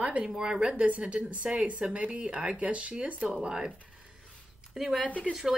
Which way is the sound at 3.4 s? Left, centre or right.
Centre.